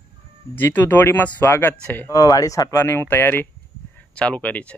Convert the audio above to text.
જીતુ ધોળીમાં સ્વાગત છે. વાડી છાંટવાની હું તૈયારી ચાલુ કરી છે.